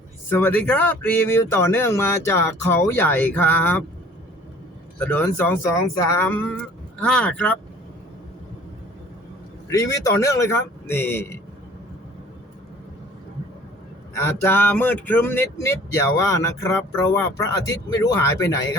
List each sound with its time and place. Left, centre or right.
0.3 s speech: centre
4.9 s speech: centre
9.6 s speech: centre
14.1 s speech: centre